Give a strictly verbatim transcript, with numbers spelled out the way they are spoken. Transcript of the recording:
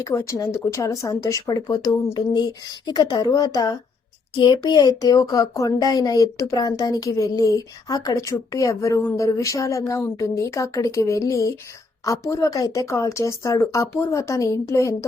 వచ్చినందుకు చాలా సంతోషపడిపోతూ ఉంటుంది. ఇక తరువాత కేపీ అయితే ఒక కొండ అయిన ఎత్తు ప్రాంతానికి వెళ్ళి అక్కడ చుట్టూ ఎవ్వరు ఉండరు, విశాలంగా ఉంటుంది. ఇక అక్కడికి వెళ్ళి అపూర్వకైతే కాల్ చేస్తాడు. అపూర్వ తన ఇంట్లో ఎంతో.